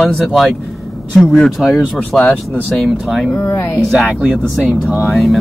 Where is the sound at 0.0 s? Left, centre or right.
Centre.